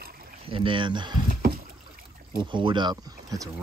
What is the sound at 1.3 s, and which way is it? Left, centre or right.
Rowboat, right.